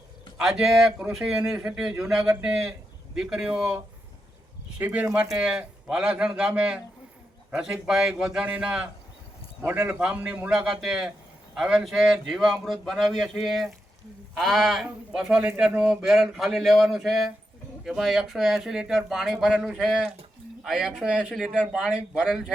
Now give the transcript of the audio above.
આજે કૃષિ યુનિવર્સિટી જુનાગઢની દીકરીઓ શિબિર માટે વાલાસણ ગામે રસિકભાઈ ગોધાણીના મોડેલ ફાર્મની મુલાકાતે આવેલ છે. જીવામૃત બનાવીએ છીએ. આ 200 લીટરનું બેરલ ખાલી લેવાનું છે. એમાં 180 લીટર પાણી ભરેલું છે. આ 180 લીટર પાણી ભરેલ છે.